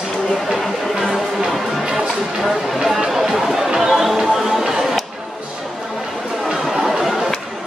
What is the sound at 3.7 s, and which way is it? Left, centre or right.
Music, centre.